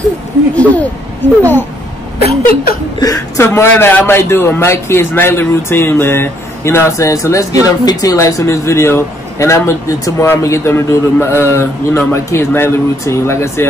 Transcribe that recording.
Tomorrow night I might do a my kids nightly routine, man. You know what I'm saying? So let's get them 15 likes on this video, and tomorrow I'm gonna get them to do the my kids nightly routine. Like I said,